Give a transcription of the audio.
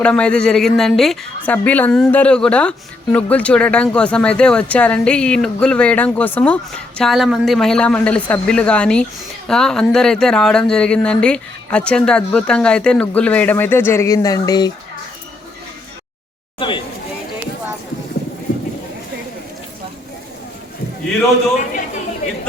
అయితే జరిగిందండి. సభ్యులందరూ కూడా నుగ్గులు చూడటం కోసం అయితే వచ్చారండి. ఈ నుగ్గులు వేయడం కోసము చాలామంది మహిళా మండలి సభ్యులు కానీ అందరైతే రావడం జరిగిందండి. అత్యంత అద్భుతంగా అయితే నుగ్గులు వేయడం అయితే జరిగిందండి. ఈరోజు.